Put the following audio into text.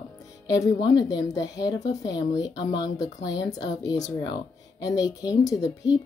Every one of them the head of a family among the clans of Israel. And they came to the people.